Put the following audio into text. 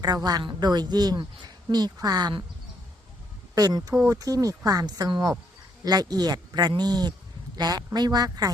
ระวังโดยยิ่ง มีความ เป็นผู้ที่มีความสงบละเอียดประณีต และไม่ว่าใคร